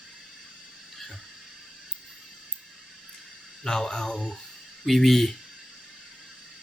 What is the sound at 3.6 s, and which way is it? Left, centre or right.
Speech, left.